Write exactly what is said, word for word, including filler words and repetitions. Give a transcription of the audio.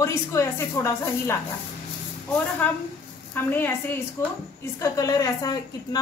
और इसको ऐसे थोड़ा सा हिलाया और हम हमने ऐसे इसको, इसका कलर ऐसा कितना।